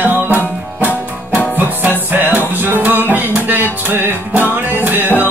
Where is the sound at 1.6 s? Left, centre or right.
Right.